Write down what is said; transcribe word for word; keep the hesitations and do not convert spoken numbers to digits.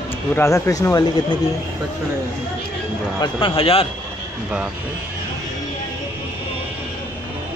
वो राधा कृष्ण वाली कितने की है? पचपन हज़ार। पचपन हज़ार। बाप रे।